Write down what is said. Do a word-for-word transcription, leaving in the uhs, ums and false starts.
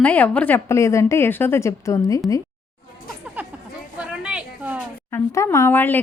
ఎవ్వరు చెప్పలేదంటే యశోద చెప్తుంది. అంతా మా వాళ్ళే.